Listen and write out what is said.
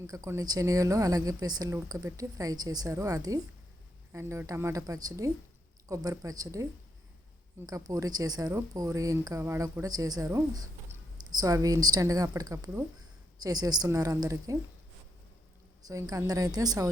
ఇంకా కొన్ని శనగలు అలాగే పెసలు ఉడకబెట్టి ఫ్రై చేశారు అది. అండ్ టమాటా పచ్చడి, కొబ్బరి పచ్చడి, ఇంకా పూరి చేశారు. పూరి ఇంకా వడ కూడా చేశారు. సో అవి ఇన్స్టెంట్గా అప్పటికప్పుడు చేసేస్తున్నారు అందరికీ. సో ఇంకా అందరైతే సర్వ్.